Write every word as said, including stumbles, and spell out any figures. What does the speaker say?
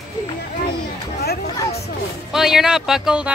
I don't think so. Well, you're not buckled.